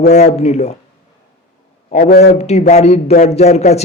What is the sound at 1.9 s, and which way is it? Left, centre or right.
Speech, left.